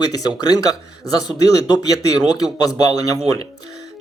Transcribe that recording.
Битися у Кринках, засудили до 5 років позбавлення волі.